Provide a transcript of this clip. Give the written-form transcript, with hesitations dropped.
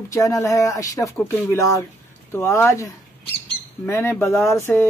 Channel है Ashraf cooking vlog. तो आज मैंने बाज़ार से